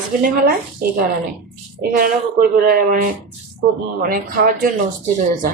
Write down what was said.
ডাস্টবিনে ফেলায়। এই কারণে কুকুর বিড়াল মানে খুব মানে খাওয়ার জন্য অস্থির হয়ে যায়।